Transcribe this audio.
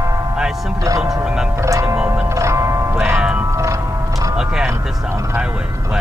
I simply don't remember any moment when, again, this on highway,